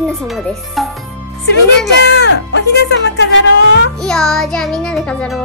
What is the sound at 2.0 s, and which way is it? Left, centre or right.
Speech, left.